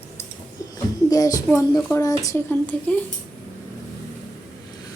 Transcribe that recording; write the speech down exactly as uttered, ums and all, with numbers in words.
Gas বন্ধ করা আছে এখান থেকে।